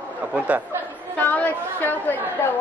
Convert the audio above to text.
Apunta. Sonic chocolate.